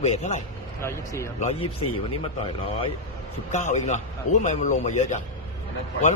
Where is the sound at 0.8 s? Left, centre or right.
Centre.